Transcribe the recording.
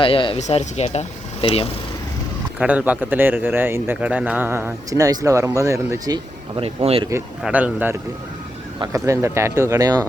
விசாரித்து கேட்டால் தெரியும். கடல் பக்கத்தில் இருக்கிற இந்த கடை நான் சின்ன வயசில் வரும்போதும் இருந்துச்சு, அப்புறம் இப்போவும் இருக்குது. கடல் தான் இருக்குது. பக்கத்தில் இந்த டேட்டூ கடையும்.